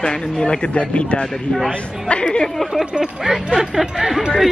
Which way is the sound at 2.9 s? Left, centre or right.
Centre.